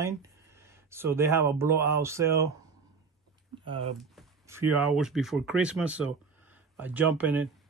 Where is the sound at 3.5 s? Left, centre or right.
Centre.